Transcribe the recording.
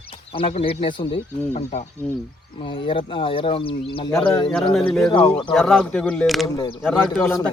మనకు నీట్నెస్ ఉంది పంట. ఎర్ర ఎర్ర నల్లి లేదు, ఎర్రాకు తెగులు లేదు, ఎర్రాకు తెగులు అంతా.